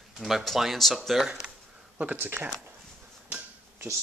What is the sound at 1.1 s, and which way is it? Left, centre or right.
Speech, centre.